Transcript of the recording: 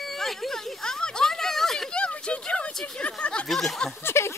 Ama çekiyor mu, çekiyor mu, çekiyor mu, çekiyor mu? Video.